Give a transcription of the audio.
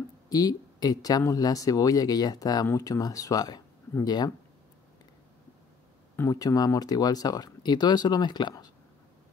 Y echamos la cebolla que ya está mucho más suave, ¿ya? Mucho más amortiguado el sabor. Y todo eso lo mezclamos.